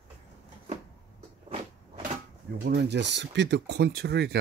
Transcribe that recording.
요거는 이제 스피드 컨트롤이라.